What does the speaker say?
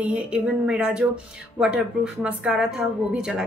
है। इवन मेरा जो वाटरप्रूफ मस्कारा था वो भी चला।